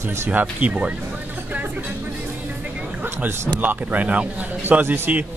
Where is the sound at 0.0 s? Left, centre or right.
Right.